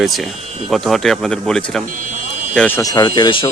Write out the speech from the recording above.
হয়েছে। গত হাটে আপনাদের বলেছিলাম 1300, 1350।